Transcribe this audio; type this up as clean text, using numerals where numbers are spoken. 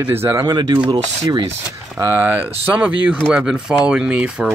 Is that I'm going to do a little series. Some of you who have been following me for